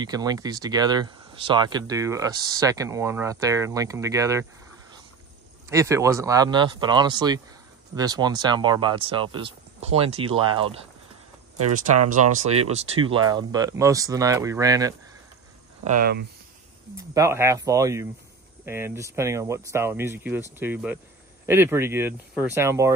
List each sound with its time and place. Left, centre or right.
0.0 s speech: centre
5.7 s speech: centre
11.5 s speech: right
12.1 s speech: centre
15.8 s speech: right
16.9 s speech: centre